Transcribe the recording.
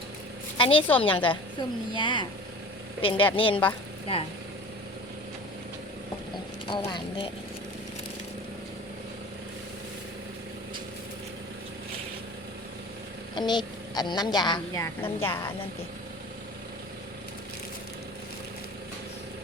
อันนี้ส้มหยังจ้ะ ส้มเนี้ย เป็นแบบนี้เห็นปะ จ้ะ เอาหวานด้วย อันนี้อันน้ำยา น้ำยา น้ำยาอันนั้นสิ